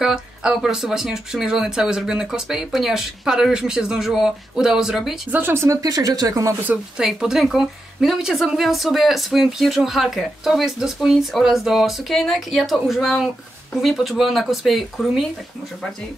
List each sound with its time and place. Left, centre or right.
0.0 s speech: centre
5.3 s speech: right
5.8 s speech: right
7.0 s speech: centre